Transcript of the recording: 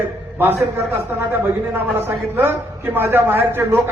भाषण करत असताना त्या भगिनीनं आम्हाला सांगितलं की माझ्या माहेरचे लोक.